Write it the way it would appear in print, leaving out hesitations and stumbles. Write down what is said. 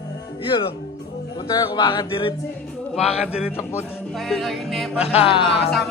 Yun o. Puta, kumakadirit. Kumakadirit ang puta. Tayo naging Nepal na mga kasama.